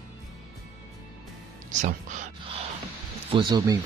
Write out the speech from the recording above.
Xong. Vừa rồi mình.